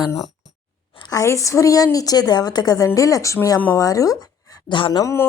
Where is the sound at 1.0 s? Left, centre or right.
Left.